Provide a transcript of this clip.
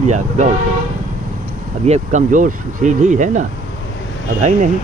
लिया दौड़ के। अब ये कमज़ोर सीढ़ी है ना, अब है ही नहीं।